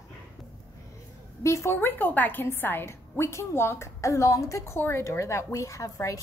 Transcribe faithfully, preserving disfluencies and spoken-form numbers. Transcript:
Before we go back inside, we can walk along the corridor that we have right